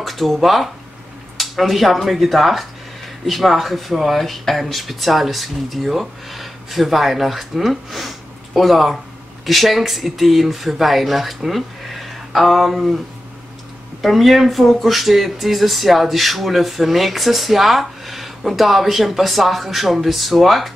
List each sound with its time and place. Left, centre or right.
0.0 s speech: centre
14.0 s speech: centre